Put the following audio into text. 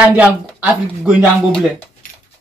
Ndi Afrique goyindi an go bule.